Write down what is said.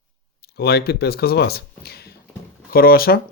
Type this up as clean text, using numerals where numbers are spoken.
Лайк, підписка з вас. Хороша.